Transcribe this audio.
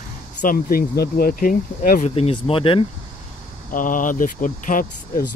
Some things not working. Everything is modern. They've got parks as